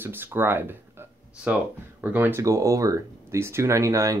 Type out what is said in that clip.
Subscribe. So, we're going to go over these $2.99.